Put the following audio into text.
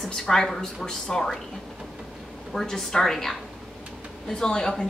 Subscribers, we're sorry. We're just starting out. It's only open.